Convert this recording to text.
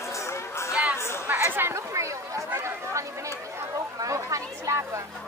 Ja, maar er zijn nog meer jongens. We gaan niet beneden, we gaan boven, maar we gaan niet slapen.